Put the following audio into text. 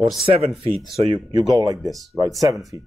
Or 7 feet, so you go like this, right? 7 feet.